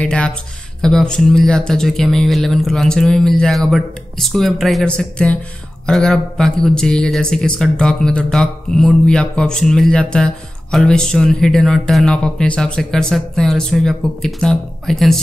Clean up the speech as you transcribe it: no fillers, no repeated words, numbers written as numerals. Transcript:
Apps का भी option मिल जाता है, जो कि हमें 11 का लॉन्चर में भी मिल जाएगा, बट इसको भी आप ट्राई कर सकते हैं। और अगर आप बाकी कुछ जाइएगा जैसे कि इसका डॉक में, तो डॉक मोड भी आपको ऑप्शन मिल जाता है, always shown, hidden और टर्न ऑफ अपने हिसाब से कर सकते हैं। और इसमें भी आपको कितना आइकन।